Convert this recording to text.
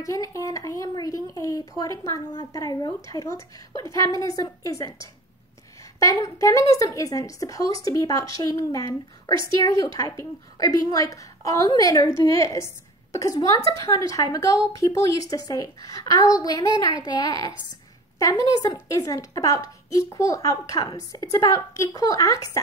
And I am reading a poetic monologue that I wrote titled, What Feminism Isn't. Feminism isn't supposed to be about shaming men or stereotyping or being like, all men are this. Because once upon a time ago, people used to say, all women are this. Feminism isn't about equal outcomes. It's about equal access.